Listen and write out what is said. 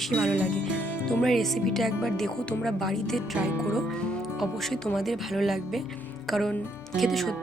ভালো লাগে। তোমরা রেসিপিটা একবার দেখো, তোমরা বাড়িতে ট্রাই করো, অবশ্যই তোমাদের ভালো লাগবে, কারণ খেতে সত্যি।